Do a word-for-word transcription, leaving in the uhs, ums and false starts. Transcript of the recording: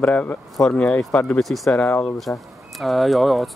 Dobré formě, i v Pardubicích jste hrál dobře. Uh, jo, jo.